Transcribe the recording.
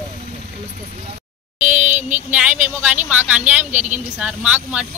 మీకు న్యాయం ఏమో కానీ మాకు అన్యాయం జరిగింది సార్. మాకు మటుకు.